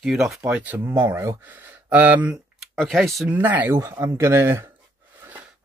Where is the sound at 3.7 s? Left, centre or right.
Right.